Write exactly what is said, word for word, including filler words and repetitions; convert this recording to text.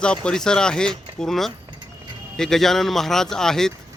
परिसर आहे पूर्ण. हे गजानन महाराज आहेत.